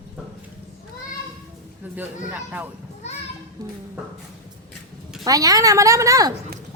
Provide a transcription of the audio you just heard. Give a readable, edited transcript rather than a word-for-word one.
เดือดๆ มีหลักเต้า ไปยังนะ มาเด้อ มาเด้อ